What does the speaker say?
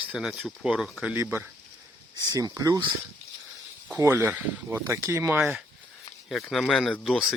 Це на цю пору калібр 7. Колір отакий має. Як на мене, досить.